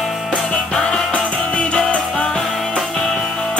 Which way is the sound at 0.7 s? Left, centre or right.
Centre.